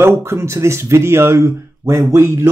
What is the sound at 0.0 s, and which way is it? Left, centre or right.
Speech, right.